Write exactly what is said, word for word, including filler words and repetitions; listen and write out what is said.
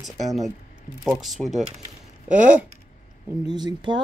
And a box with a... Uh, I'm losing parts.